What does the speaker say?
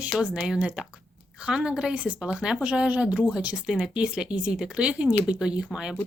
Що з нею не так. Ханна Грейс і "Спалахне пожежа", друга частина після "І зійде криги", нібито їх має бути.